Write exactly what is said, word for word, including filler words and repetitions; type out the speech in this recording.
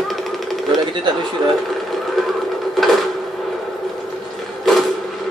Loadout kita tak boleh shoot lah.